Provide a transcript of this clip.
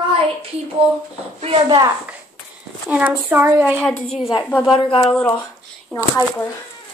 Alright, people, we are back. And I'm sorry I had to do that, but Butter got a little, you know, hyper.